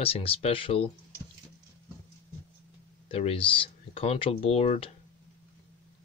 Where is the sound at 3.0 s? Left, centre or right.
Centre.